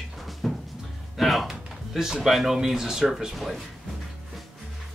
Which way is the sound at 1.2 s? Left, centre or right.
Centre.